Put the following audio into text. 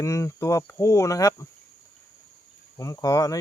เป็นตัวผู้นะครับ ผมขออนุ